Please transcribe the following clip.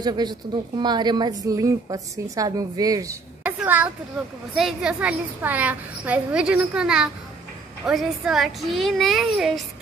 Eu vejo tudo com uma área mais limpa, assim, sabe? Um verde. Pessoal, tudo bom com vocês? Eu sou a Alice para mais um vídeo no canal. Hoje eu estou aqui, né? Eu